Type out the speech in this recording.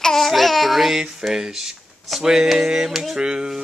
Slippery fish swimming through.